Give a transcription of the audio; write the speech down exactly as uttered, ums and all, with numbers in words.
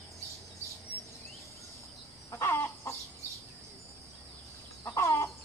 (no speech)